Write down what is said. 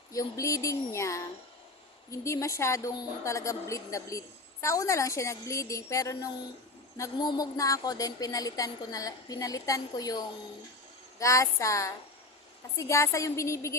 Yung bleeding niya, hindi masyadong talagang bleed na bleed. Sa una lang siya nag-bleeding, pero nung nagmumog na ako, then pinalitan ko yung gasa. Kasi gasa yung binibigay.